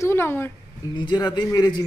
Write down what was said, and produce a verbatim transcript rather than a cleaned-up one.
তুল আমার। নিজের হাতেই মেরেছি।